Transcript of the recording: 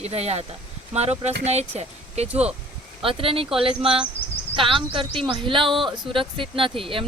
રહ્યા હતા. મારો પ્રશ્ન એ છે કે જો અત્રેની કોલેજમાં કામ કરતી મહિલાઓ સુરક્ષિત નથી, એમ.